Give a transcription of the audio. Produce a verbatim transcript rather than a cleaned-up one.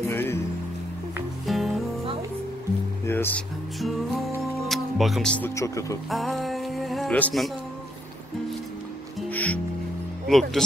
Yes. Bakımsızlık çok kötü. Resmen. Look, this.